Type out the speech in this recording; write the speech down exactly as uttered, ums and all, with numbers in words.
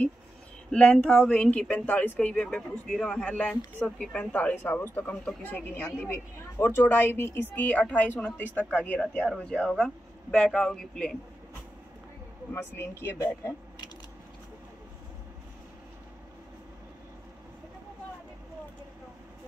Length आओ इनकी पैंतालीस, कई बेबे पूछ दी रहा है, लेंथ सबकी पैंतालीस आओ, उस तो कम तो किसी की नहीं आती भी। और चौड़ाई भी इसकी अट्ठाईस उनतीस तक का घेरा तैयार हो जाएगा। बैक आओगी प्लेन, मसलिन की ये बैक है।